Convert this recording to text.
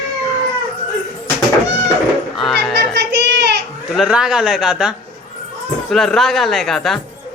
तुला राग आलाय का आता? तुला राग आलाय का आता?